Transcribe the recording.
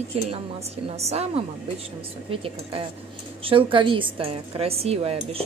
Масле, на самом обычном. Смотрите, какая шелковистая, красивая.